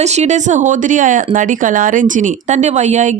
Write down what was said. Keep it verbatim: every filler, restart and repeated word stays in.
ഉർവശിയുടെ സഹോദരിയായ നടി കലാരഞ്ജിനി തന്റെ വയ്യായിക.